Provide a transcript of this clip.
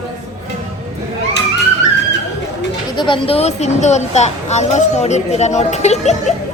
ಇದು ಬಂದು ಸಿಂಧು ಅಂತ, ಆಲ್ಮೋಸ್ಟ್ ನೋಡಿರ್ತೀರಾ, ನೋಡ್ಕೊಳ್ಳಿ.